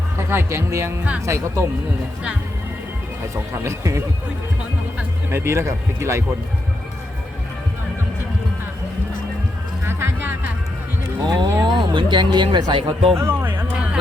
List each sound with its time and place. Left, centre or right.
0.2 s speech: right
3.5 s speech: right
5.3 s speech: right
9.8 s music: right
11.2 s speech: right
11.6 s speech: right
13.1 s speech: right